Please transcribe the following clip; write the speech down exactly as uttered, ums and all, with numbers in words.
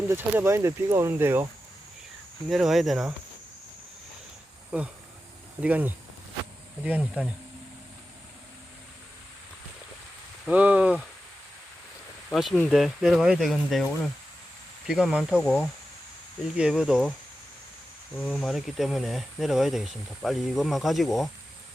근데 찾아봐야 비가 오는데요. 내려가야 되나? 어, 어디 갔니? 어디 갔니, 다냐? 어, 아쉽는데 내려가야 되겠는데요. 오늘 비가 많다고 일기예보도 어, 말했기 때문에 내려가야 되겠습니다. 빨리 이것만 가지고.